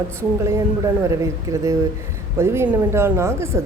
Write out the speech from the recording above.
உங்களை அன்புடன் வரவேற்கிறது. பதிவு என்னவென்றால், நாக.